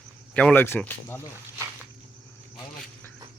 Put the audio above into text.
কেমন লাগছে? ভালো। ভালো লাগছে।